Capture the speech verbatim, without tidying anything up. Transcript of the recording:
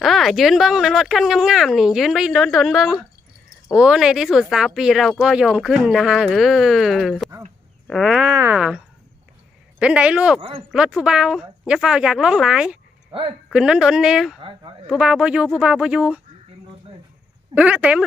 เออยืนเบิ้งนะรถคันงามๆนี่ ยืนไปโดนโดนๆเบิ้ง โอ้ในที่สุดสาวปีเราก็ยอมขึ้นนะคะเออ อ่า เป็นไดลูกรถผู้เบาอย่าเฝ้าอยากลงหลาย ขึ้นดนดนๆเนี่ย ผู้เบาบ่อยู่ผู้เบาบ่อยู่ เออเต็ม